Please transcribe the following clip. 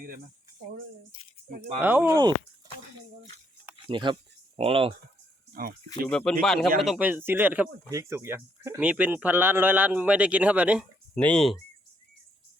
เอ้า นี่ครับ ของเรา เอา อยู่แบบบ้านๆครับไม่ต้องไปซีเรียสครับ พริกสุกยัง มีเป็นพันล้านร้อยล้านไม่ได้กินครับแบบนี้ นี่